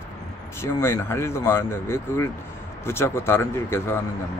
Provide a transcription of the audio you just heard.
시어머니는 할 일도 많은데 왜 그걸 붙잡고 다름질을 계속 하느냐.